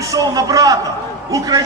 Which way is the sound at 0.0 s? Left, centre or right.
Right.